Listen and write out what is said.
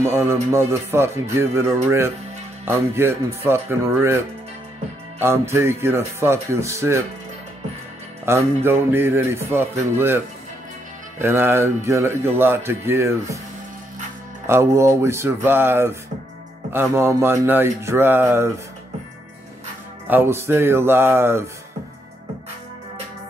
On a motherfucking give it a rip. I'm getting fucking ripped. I'm taking a fucking sip. I don't need any fucking lip. And I've got a lot to give. I will always survive. I'm on my night drive. I will stay alive.